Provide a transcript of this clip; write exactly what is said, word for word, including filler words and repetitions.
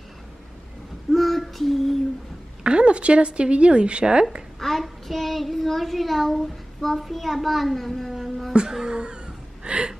Motýl. Áno, včera ste videli však. A tie zožral vo a banana motýl.